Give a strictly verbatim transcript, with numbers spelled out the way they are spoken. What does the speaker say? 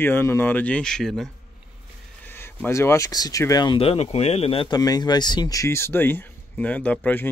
Chiando na hora de encher, né? Mas eu acho que se tiver andando com ele, né, também vai sentir isso daí, né? Dá pra gente.